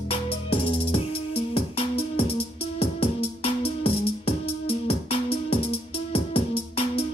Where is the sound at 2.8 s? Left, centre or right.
Left.